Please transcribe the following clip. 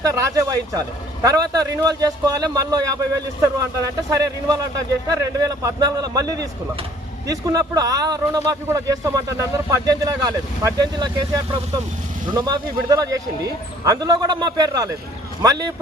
రాజే వహించాలి. తర్వాత రెన్యువల్ చేసుకోవాలి, మళ్ళీ 50,000 ఇస్తారు అంటారంటే సరే రెన్యువల్ అంటారు చేసినా 2014లో మళ్ళీ తీసుకున్నప్పుడు ఆ రుణమాఫీ కూడా చేస్తామంటారు అందరూ. 18లో కాలేదు. 18లో కేసీఆర్ ప్రభుత్వం రుణమాఫీ విడుదల చేసింది, అందులో కూడా మా పేరు రాలేదు. మళ్ళీ.